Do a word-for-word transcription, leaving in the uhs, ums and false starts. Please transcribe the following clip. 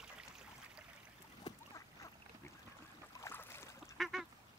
(no speech)